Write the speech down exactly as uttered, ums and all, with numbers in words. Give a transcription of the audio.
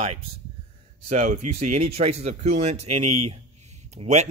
Pipes. So if you see any traces of coolant, any wetness,